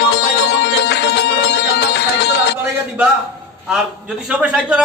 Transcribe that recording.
ভাই অকল সংগঠন থেকে আমরা সাহায্যর হাত বাড়াইয়া দিবা। আর যদি সবে সাহায্য।